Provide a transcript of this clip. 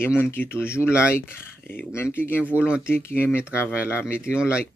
Gen moun ki toujou like, e ou menm ki gen volonte, ki renmen travay la, mete yon like.